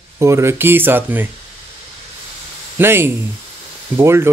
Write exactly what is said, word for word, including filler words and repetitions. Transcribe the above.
और की साथ में। नहीं, बोल्ट।